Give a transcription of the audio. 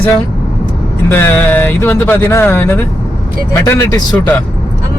இந்த இது வந்து பார்த்தீங்கன்னா என்னது, மெட்டர்னிட்டி சூட்டா?